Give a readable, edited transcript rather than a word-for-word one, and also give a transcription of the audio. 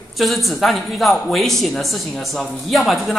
就是指当你遇到危险的事情的时候，你要么就跟他。